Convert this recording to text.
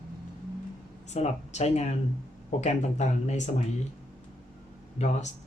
สำหรับใช้งานโปรแกรมต่างๆ ในสมัย DOS.